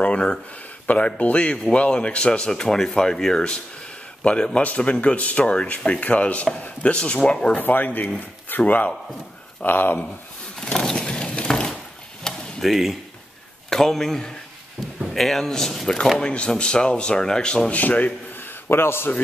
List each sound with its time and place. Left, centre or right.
0.0 s a sound: left
0.8 s speech: left
7.6 s speech: left
10.6 s a sound: centre
12.6 s a man's voice: centre
13.7 s a man's voice: centre
16.2 s speech: centre
17.7 s a man's voice: left
18.7 s a man's voice: left